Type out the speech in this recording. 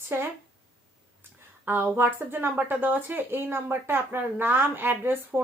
WhatsApp যে নাম্বারটা দেওয়া আছে, এই নাম্বারটা আপনার নাম, অ্যাড্রেস, ফোন।